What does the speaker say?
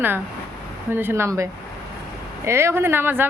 না, ওখানে সে নামবে। এই ওখানে নামা যাবে।